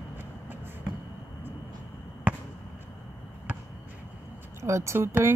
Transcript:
Or 2, 3.